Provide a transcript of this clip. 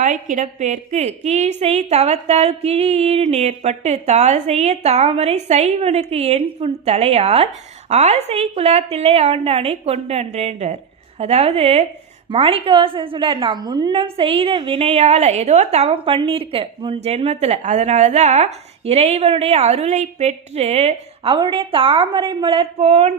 கிடப்பேற்கு கீழ்செய் தவத்தால் கிழியீடு நேர்பட்டு தாள் செய்ய தாமரை சைவனுக்கு என் புன் தலையார் ஆள் செய் குலாத்தில்லை ஆண்டானை கொண்டன்றேன்றார். அதாவது மாணிக்கவாசகர் சொல்றார், நான் முன்னம் செய்த வினையால் ஏதோ தவம் பண்ணியிருக்கேன் முன் ஜென்மத்தில், அதனால தான் இறைவனுடைய அருளை பெற்று அவருடைய தாமரை மலர் போன்ற